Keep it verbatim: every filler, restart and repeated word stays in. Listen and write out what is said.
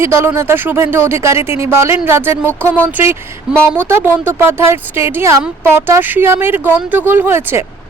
দলনেতা শুভেন্দু অধিকারী তিনি বলেন, রাজ্যের মুখ্যমন্ত্রী মমতা বন্দ্যোপাধ্যায়ের স্টেডিয়াম পটাশিয়ামের গন্ডগোল হয়েছে।